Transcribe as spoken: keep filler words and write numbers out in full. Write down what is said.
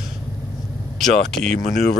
Jockey maneuver.